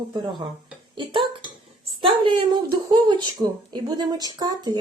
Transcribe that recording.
Пирога. І так, ставляємо в духовочку і будемо чекати.